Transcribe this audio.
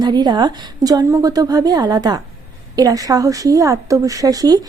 ধারীরা জন্মগতভাবে আলাদা। এরা সাহসী, আত্মবিশ্বাসী।